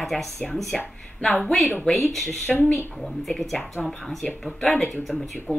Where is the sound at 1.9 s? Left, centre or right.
Centre.